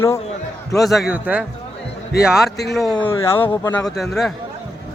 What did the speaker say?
Close ಆಗಿರುತ್ತೆ. ಈ 6 ತಿಂಗಳು ಯಾವಾಗ ಓಪನ್ ಆಗುತ್ತೆ ಅಂದರೆ.